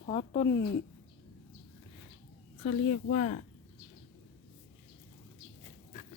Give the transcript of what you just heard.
เพราะต้น เขาเรียกว่า